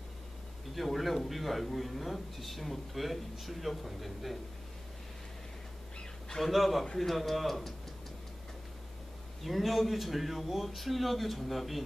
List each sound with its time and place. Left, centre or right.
0.7 s a man's voice: centre
5.9 s a sound: centre
6.4 s a man's voice: centre
9.4 s a man's voice: centre